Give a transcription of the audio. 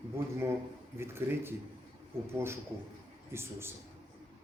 Будьмо відкриті у пошуку Ісуса.